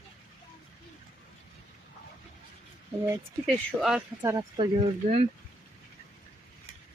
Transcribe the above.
Evet, bir de şu arka tarafta gördüm.